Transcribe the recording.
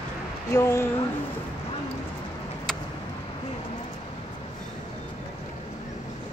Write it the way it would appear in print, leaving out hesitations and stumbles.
Yung